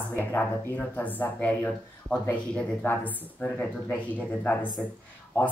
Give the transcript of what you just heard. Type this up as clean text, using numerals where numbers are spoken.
Razvoja grada Pirota za period od 2021. do 2028.